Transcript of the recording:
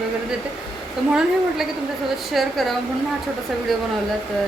वगैरे देते. तर म्हणून हे म्हटलं की तुमच्यासोबत शेअर करावं, म्हणून हा छोटासा व्हिडिओ बनवला. तर.